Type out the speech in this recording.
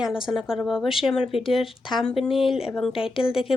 আলোচনা করব। অবশ্যই আমার ভিডিওর থাম্বনেইল এবং টাইটেল দেখে।